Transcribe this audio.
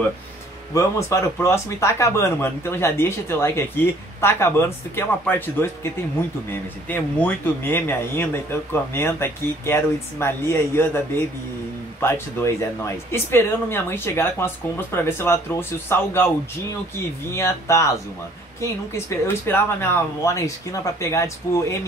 Vamos para o próximo e tá acabando, mano. Então já deixa teu like aqui. Tá acabando. Se tu quer uma parte 2, porque tem muito meme, assim, tem muito meme ainda. Então comenta aqui, quero It's Malia Yoda Baby parte 2, é nóis. Esperando minha mãe chegar com as compras pra ver se ela trouxe o salgadinho que vinha Tazo, mano. Quem nunca esperou? Eu esperava minha avó na esquina pra pegar, tipo,